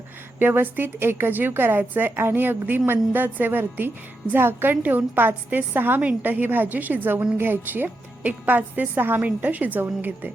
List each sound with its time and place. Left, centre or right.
0.3 s a woman's voice: right